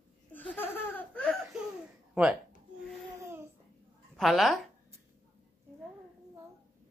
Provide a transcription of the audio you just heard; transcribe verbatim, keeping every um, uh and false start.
What? Pala?